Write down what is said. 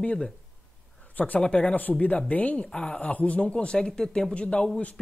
Só que se ela pegar na subida bem, a Rus não consegue ter tempo de dar o